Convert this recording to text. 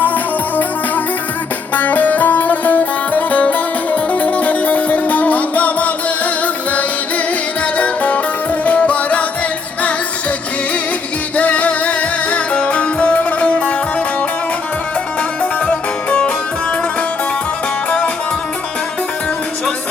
Anlamadım neydi neden, para etmez çekip gider. Çok.